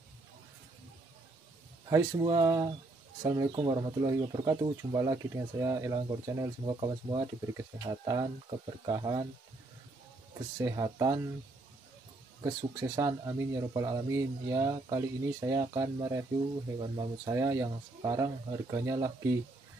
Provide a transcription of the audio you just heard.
Hai semua, assalamualaikum warahmatullahi wabarakatuh. Jumpa lagi dengan saya Elanggor Channel. Semoga kawan semua diberi kesehatan, keberkahan, kesehatan, kesuksesan. Amin ya robbal alamin. Ya, kali ini saya akan mereview hewan mamut saya yang sekarang harganya lagi